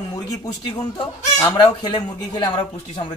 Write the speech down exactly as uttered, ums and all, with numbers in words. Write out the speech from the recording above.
মুরগি পুষ্টিগুণ তো আমরাও খেলে, মুরগি খেলে আমরাও পুষ্টি সমৃদ্ধ।